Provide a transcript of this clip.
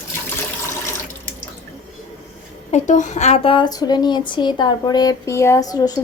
এই তো আদা ছুলে নিয়েছি, তারপরে পেঁয়াজ রসুন।